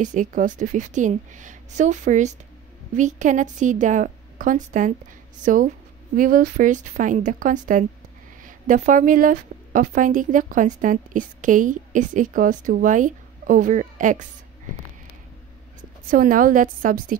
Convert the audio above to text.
Is equals to 15. So first, we cannot see the constant, so we will first find the constant. The formula of finding the constant is k is equals to y over x. So now let's substitute.